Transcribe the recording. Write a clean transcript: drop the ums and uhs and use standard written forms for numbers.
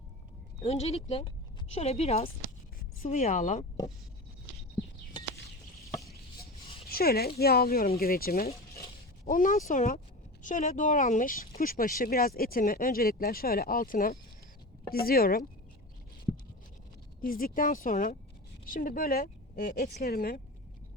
Öncelikle şöyle biraz sıvı yağla şöyle yağlıyorum güvecimi. Ondan sonra şöyle doğranmış kuşbaşı biraz etimi öncelikle şöyle altına diziyorum. Dizdikten sonra şimdi böyle etlerimi